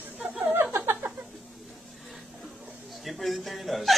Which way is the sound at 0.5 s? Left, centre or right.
Right.